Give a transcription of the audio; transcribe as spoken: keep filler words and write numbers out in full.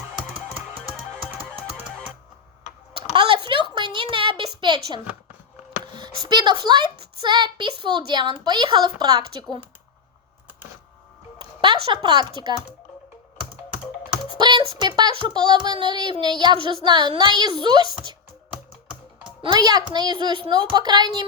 Але флюх мені не обеспечен. Speed of Light — це Peaceful Demon. Поїхали в практику. Перша практика. В принципі, першу половину рівня я вже знаю наизусть. Ну як наизусть? Ну, по крайней.